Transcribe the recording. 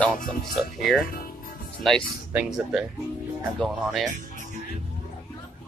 Selling some stuff here. Some nice things that they have going on here.